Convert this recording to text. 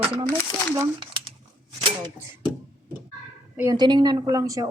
Si Mama, ito lang. Charot. Ayun, tiningnan ko lang siya.